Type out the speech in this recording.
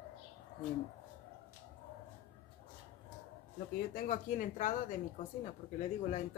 Lo que yo tengo aquí en la entrada de mi cocina, porque le digo, la entrada.